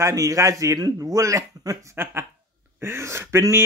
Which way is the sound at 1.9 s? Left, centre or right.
Right.